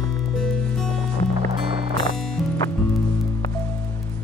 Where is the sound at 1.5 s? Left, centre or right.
Centre.